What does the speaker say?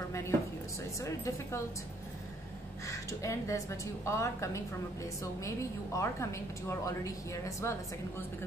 Many of you. So it's very difficult to end this, but you are coming from a place. So maybe you are coming, but you are already here as well. The second goes become.